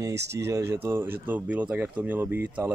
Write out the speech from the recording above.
Jistí, že to bylo tak, jak to mělo být, ale.